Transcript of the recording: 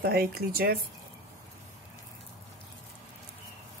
Daha ekleyeceğiz.